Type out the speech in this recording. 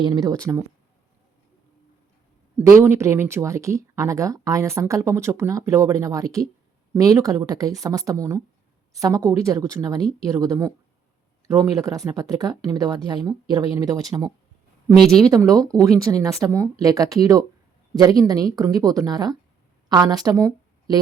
8వ వచనము. దేవుని ప్రేమించు వారికి, అనగా ఆయన సంకల్పము చొప్పున పిలువబడిన వారికి మేలు కలుగుటకై సమస్తమును సమకూడి జరుగుచున్నవని ఎరుగుదుము. రోమీయులకు రాసిన పత్రిక 8వ అధ్యాయము 28వ వచనము. మీ జీవితంలో ఊహించని నష్టమో లేక కీడో జరిగిందని కృంగిపోతున్నారా? ఆ నష్టము.